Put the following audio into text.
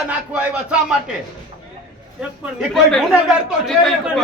નાખવા આવ્યા શા માટે? એ કોઈ ગુનેગાર તો છે નહીં.